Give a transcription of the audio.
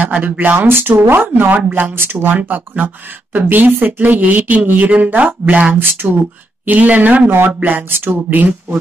அது belongs டுவா not belongs டுவான்னு பார்க்கணும். இப்போ பி செட்ல 18 இருந்தா பிலாங்ஸ் டு, இல்லைன்னா not belongs to அப்படின்னு.